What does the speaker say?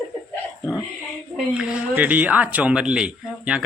എടി, ആ ചുമരില്ലേ ഞാൻ.